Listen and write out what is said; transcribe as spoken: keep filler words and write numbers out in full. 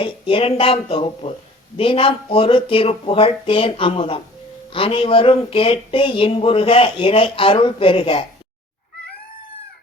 இரண்டாம் தொகுப்பு. தினம் ஒரு திருப்புகழ் தேன் அமுதம். அனைவரும் கேட்டு இன்புறுக, இறை அருள் பெறுக.